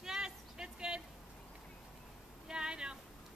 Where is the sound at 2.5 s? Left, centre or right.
Centre.